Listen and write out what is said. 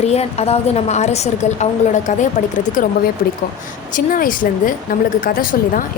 அதாவது நம்ம அரசர்கள் அவங்களோட கதையை படிக்கிறதுக்கு ரொம்பவே பிடிக்கும். சின்ன வயசுலேருந்து நம்மளுக்கு கதை சொல்லி தான்.